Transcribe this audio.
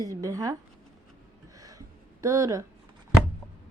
Doğru.